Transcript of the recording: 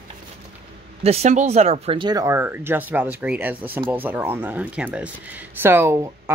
The symbols that are printed are just about as great as the symbols that are on the canvas. So,